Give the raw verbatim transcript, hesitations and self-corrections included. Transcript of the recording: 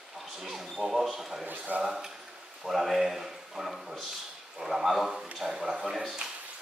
A José Luis Cienfuegos, a Javier Estrada, por haber, bueno, pues, programado Lucha de Corazones.